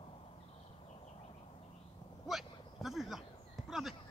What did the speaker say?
Ouais, t'as vu là? Prends avec.